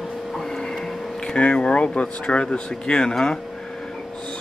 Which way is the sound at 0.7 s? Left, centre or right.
Centre.